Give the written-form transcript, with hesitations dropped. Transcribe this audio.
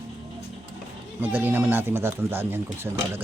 Madali naman natin matatandaan yan kung saan nakalagay.